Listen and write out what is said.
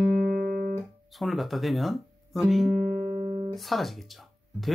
손을 갖다 대면 음이 사라지겠죠.